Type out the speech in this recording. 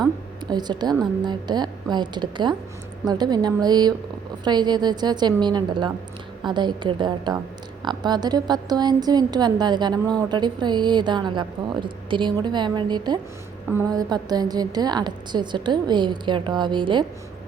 ഒഴിച്ചിട്ട് നന്നായിട്ട് വഴറ്റിയെടുക്കുക. എന്നിട്ട് പിന്നെ നമ്മൾ ഈ ഫ്രൈ ചെയ്ത് വെച്ച ചെമ്മീനുണ്ടല്ലോ, അതതിലേക്ക് ഇടുക കേട്ടോ. അപ്പോൾ അതൊരു 10-15 മിനിറ്റ് വെന്താൽ മതി. കാരണം നമ്മൾ ഓൾറെഡി ഫ്രൈ ചെയ്തതാണല്ലോ. അപ്പോൾ ഒരിത്തിരിയും കൂടി വേകാൻ വേണ്ടിയിട്ട് നമ്മളത് 10-15 മിനിറ്റ് അടച്ച് വെച്ചിട്ട് വേവിക്കുക കേട്ടോ ആവിയിൽ.